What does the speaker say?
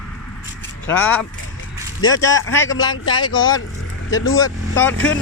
ครับ เดี๋ยวจะให้กำลังใจก่อน จะดูตอนขึ้น